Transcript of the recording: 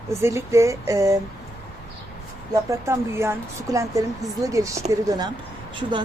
Özellikle yapraktan büyüyen sukulentlerin hızlı geliştikleri dönem. Şuradan.